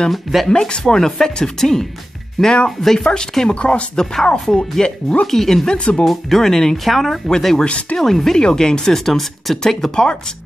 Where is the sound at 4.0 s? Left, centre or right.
Centre.